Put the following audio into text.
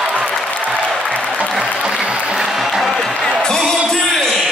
서헌태.